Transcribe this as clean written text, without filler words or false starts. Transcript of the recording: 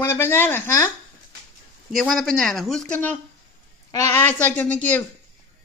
Want a banana, huh? You want a banana? Who's gonna? I gonna give?